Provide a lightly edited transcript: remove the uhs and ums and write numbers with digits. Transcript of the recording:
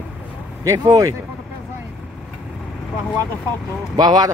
Quem foi? Barroada faltou. Barroada.